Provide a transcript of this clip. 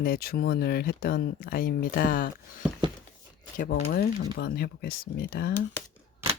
주문을 했던 아이입니다. 개봉을 한번 해보겠습니다.